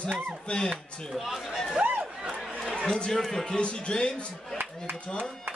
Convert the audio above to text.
Have some fans here. Let's hear it for Casey James on the guitar.